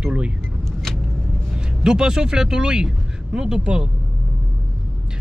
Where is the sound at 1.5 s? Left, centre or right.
Centre.